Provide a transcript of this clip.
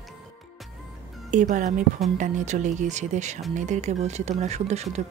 এবার আমি ফোনটা নিয়ে চলে গিয়েছি এদের সামনে, এদেরকে বলছি তোমরা সুন্দর সুন্দর।